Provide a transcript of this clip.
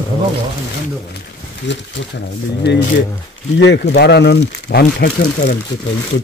더 먹어. 한 300원. 이것도 좋잖아. 근데 이게 그 말하는 18,000원짜리 또.